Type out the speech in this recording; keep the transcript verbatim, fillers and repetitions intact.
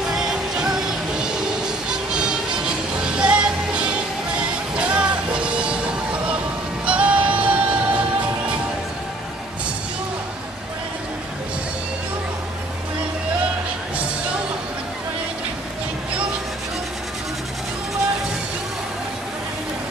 Treasure, you. If you let me treasure, oh, oh. You are my treasure. You are my treasure. You are my treasure. Yeah, you, you, you, you are, you are my treasure.